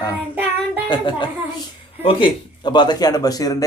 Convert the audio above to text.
Okay, അപ്പോൾ അതൊക്കെയാണ് ബഷീറിന്റെ.